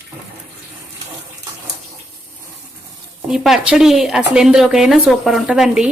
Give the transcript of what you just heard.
ఈ పచ్చడి అసలు ఎందులోకైనా సూపర్ ఉంటుందండి.